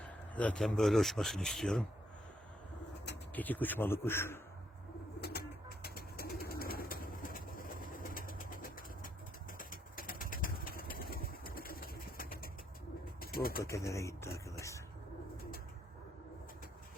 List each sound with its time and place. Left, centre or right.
0.0 s a man's voice: centre
3.3 s a man's voice: centre
5.2 s bird: left
9.5 s vehicle: left
13.1 s bird: left
13.7 s a man's voice: centre
14.3 s a sound: left